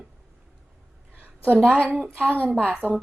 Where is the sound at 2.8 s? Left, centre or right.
Left.